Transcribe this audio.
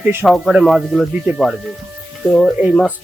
সহকারে মাছগুলো দিতে পারবে। তো এই মাছ।